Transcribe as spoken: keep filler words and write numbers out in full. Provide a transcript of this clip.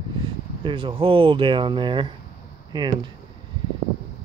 There's a hole down there, and